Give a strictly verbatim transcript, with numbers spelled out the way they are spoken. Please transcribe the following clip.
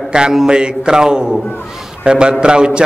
កាន់មេក្រូ ហើយបើត្រូវ